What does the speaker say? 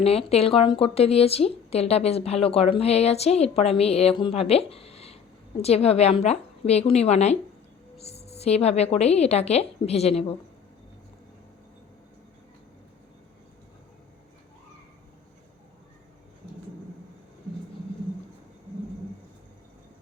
তেল গরম করতে দিয়েছি, তেলটা বেশ ভালো গরম হয়ে গেছে। এরপর আমি এরকমভাবে যেভাবে আমরা বেগুনি বানাই সেইভাবে করেই এটাকে ভেজে নেব।